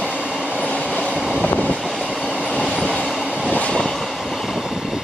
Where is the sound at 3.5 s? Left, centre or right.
Left.